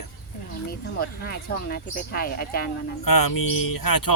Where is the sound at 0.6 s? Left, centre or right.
Left.